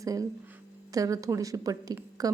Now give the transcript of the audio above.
असेल तर थोडीशी पट्टी कमी.